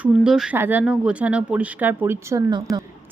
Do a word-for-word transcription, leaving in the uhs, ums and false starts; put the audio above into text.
সুন্দর সাজানো গোছানো, পরিষ্কার পরিচ্ছন্ন।